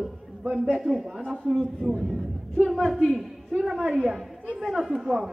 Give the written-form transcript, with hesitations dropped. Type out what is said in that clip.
Van be truvà na soluziun. Sciur Martin, sciura Maria, nì bé su qua.